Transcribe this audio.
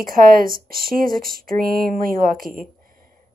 Because she is extremely lucky.